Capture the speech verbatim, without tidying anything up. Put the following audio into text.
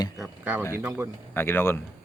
ครับกล้ามากินต้องคน อ่ากินแล้วกัน